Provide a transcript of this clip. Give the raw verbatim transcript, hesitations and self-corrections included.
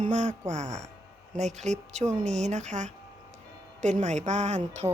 มากกว่าในคลิปช่วงนี้นะคะ เป็นไหมบ้านทอ